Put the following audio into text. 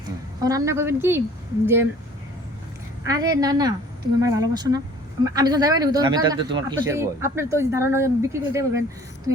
তখন আপনি কইবেন কি যে আরে না না, তুমি আমার ভালোবাসো না। আমি যখন যাইবানি তখন আমি তাতে তোমার কিসের ভয়? আপনার তো ওই ধারণা আমি বিক্রি করতে পারবেন তুমি।